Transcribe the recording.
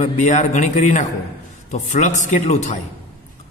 બે આર ગણી કરી નાખો તો ફ્લક્સ કેટલું થાય?